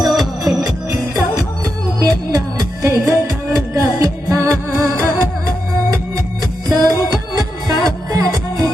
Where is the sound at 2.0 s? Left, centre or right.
Right.